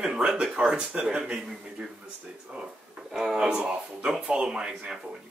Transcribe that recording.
Even read the cards that made me do the mistakes. Oh, that was awful. Don't follow my example when you